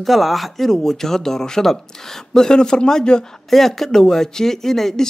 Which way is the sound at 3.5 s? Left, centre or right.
Centre.